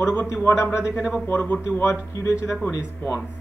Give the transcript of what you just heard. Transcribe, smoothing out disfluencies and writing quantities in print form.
পরবর্তী ওয়ার্ড আমরা দেখে নেব। পরবর্তী ওয়ার্ড কি রয়েছে দেখো, রেসপন্স।